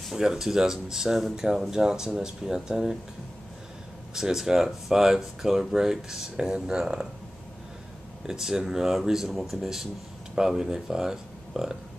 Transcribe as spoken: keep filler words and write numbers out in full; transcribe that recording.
We got a two thousand seven Calvin Johnson S P Authentic. Looks like it's got five color breaks, and uh, it's in uh, reasonable condition. It's probably an eight five, but.